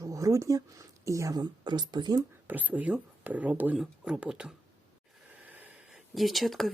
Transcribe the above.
Грудня, і я вам розповім про свою пророблену роботу. Дівчатка.